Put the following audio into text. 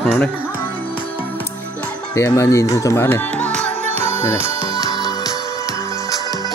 Nó này. Để em nhìn cho bác này. Đây này.